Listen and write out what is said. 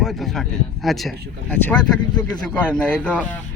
হয়তো থাকে। আচ্ছা আচ্ছা। ভয় থাকলে তো কিছু করে না, এটা।